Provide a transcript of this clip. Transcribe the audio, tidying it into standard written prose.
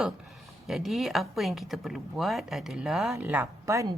Jadi apa yang kita perlu buat adalah 8.